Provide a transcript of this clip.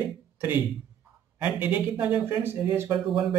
3 and area कितना हो जाएगा friends, area equal to 1।